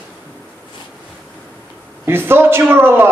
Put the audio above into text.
You thought you were alone.